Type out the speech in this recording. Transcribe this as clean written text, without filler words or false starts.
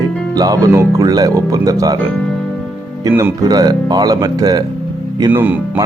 லாப நோக்குள்ள ஒப்பந்தக்காரர், இன்னும் பிற ஆழமற்ற இன்னும்.